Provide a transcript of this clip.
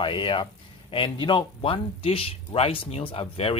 Paella. And you know, one dish rice meals are very